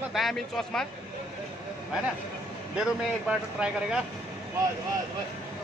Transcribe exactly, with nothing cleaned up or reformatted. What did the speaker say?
दामी चस्मा होइन, दे दो, मैं एक बार ट्राई करेगा। बस बस बस।